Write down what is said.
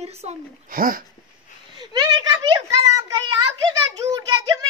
मेरे सामने। हाँ? मैंने कभी कलाम कही, आप क्यों झूठ कहती हो?